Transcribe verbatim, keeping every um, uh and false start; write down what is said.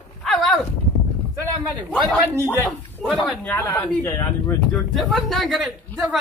Aw aw, salamu aleykum. Waɗi waɗ ni jeey, waɗi waɗ ni ala ala jeey ala woni defal nangue rek defal.